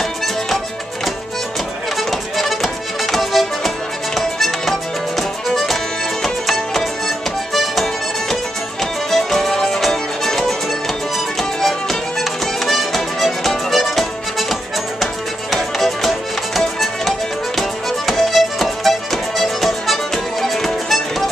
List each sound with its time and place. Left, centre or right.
2.0 s music: centre
15.5 s music: centre